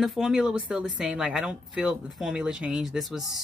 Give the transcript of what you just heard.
The formula was still the same. Like, I don't feel the formula changed. This was